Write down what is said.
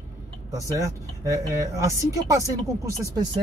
Tá certo? Assim que eu passei no concurso SPC,